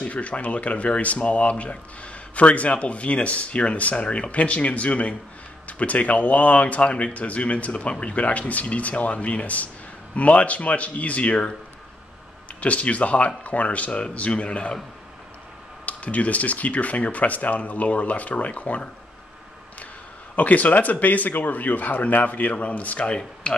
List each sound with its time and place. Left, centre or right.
0.0 s speech: left
12.5 s speech: left
15.8 s speech: left
20.3 s speech: left